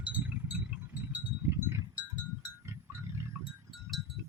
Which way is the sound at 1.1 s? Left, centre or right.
Right.